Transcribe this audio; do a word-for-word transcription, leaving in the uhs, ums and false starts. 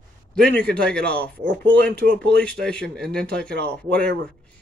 Then you can take it off, or pull into a police station and then take it off, whatever.